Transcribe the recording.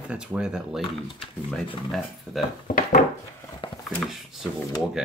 That's where that lady who made the map for that Finnish Civil War game.